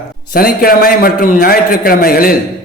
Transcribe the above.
சனிக்கிழமை மற்றும் ஞாயிற்றுக்கிழமைகளில்.